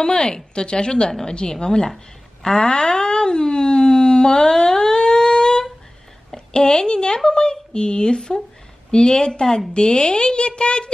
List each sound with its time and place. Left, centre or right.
0.0 s speech: left
2.4 s a sound: left
6.3 s a woman's voice: left